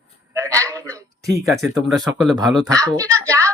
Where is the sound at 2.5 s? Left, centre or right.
Centre.